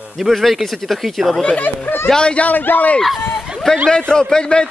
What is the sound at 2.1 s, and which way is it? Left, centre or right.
Speech, left.